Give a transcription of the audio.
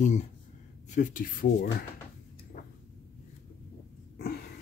1954.